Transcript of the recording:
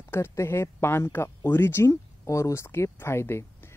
करते हैं पान का ओरिजिन और उसके फायदे।